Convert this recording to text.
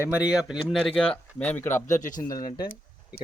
ప్రైమరీగా ప్రిలిమినరీగా మేము ఇక్కడ అబ్జర్వ్ చేసింది ఏంటంటే,